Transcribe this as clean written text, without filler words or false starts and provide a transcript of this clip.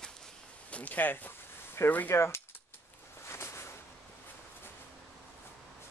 Okay, here we go.